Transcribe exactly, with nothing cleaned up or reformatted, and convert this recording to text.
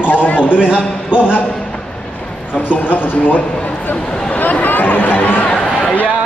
ขอของผมด้วยไหมครับเบิ้มครับ ซัมซุงครับซัมซุงโน้ต ไกลไกล ไอ้ยา